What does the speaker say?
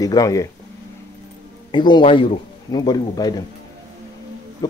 The ground here. Even €1, nobody will buy them. Look.